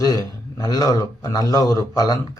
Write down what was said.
நல்ல ஒரு பலன்.